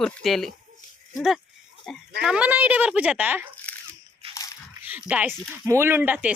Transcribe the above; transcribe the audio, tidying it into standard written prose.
ಕುರ್ತಿಯಲ್ಲಿ ನಮ್ಮ ನಾಯಿಡೆ ಬರ್ಪುಜಾತ ಗಾಯ್ಸ್ ಮೂಲುಂಡತೆ.